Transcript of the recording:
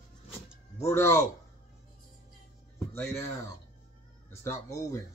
Bruno, lay down and stop moving.